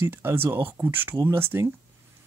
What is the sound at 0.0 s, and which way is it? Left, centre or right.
Speech, right.